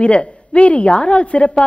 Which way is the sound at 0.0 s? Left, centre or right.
Left.